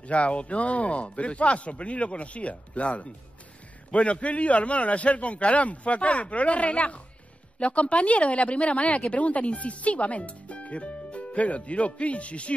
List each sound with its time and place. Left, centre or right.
0.0 s speech: left